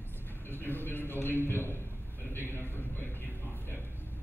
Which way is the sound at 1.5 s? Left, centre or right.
Left.